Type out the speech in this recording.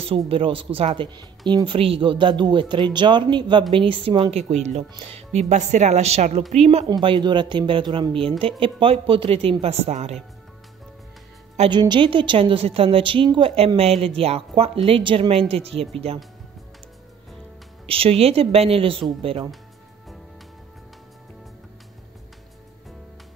Sughero, scusate, in frigo da 2-3 giorni, va benissimo anche quello. Vi basterà lasciarlo prima un paio d'ore a temperatura ambiente e poi potrete impastare. Aggiungete 175 ml di acqua leggermente tiepida. Sciogliete bene il sughero.